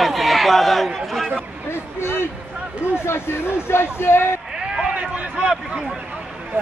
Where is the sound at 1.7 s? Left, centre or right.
Left.